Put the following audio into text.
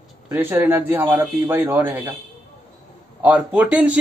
Pressure energy हमारा P by rho रहेगा। और पोटेंशियल।